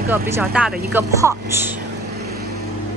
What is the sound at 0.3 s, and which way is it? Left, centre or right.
A woman's voice, centre.